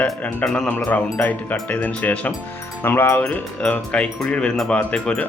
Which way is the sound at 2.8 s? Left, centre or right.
Left.